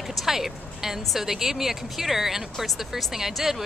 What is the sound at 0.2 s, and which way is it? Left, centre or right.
Speech, centre.